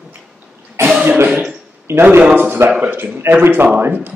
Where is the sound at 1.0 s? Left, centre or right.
Right.